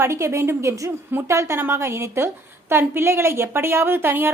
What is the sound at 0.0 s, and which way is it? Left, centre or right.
A woman's voice, right.